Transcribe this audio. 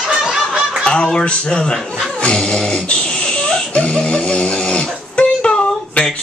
Hour 7. Bing bong. Next.